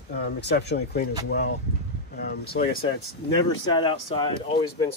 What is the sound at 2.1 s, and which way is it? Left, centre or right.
Speech, left.